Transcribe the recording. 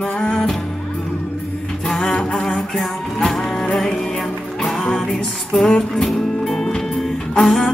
Mataku tak akan ada yang manis sepertimu.